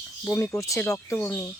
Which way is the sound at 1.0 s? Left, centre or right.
Left.